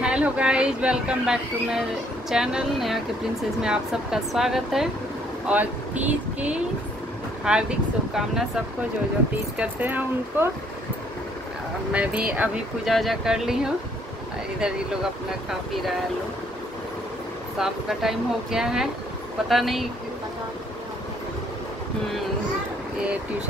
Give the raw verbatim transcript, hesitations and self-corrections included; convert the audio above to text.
Hello guys, welcome back to my channel Neha के princess में आप सबका स्वागत है। और तीज की हार्दिक शुभकामना सबको, जो जो तीज करते हैं उनको। मैं भी अभी पूजा वूजा कर ली हूँ और इधर ये लोग अपना खा पी रहा है। लोग शाम का टाइम हो गया है, पता नहीं हम्म ये ट्यूशन।